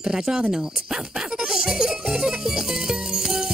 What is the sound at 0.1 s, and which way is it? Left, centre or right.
Speech, right.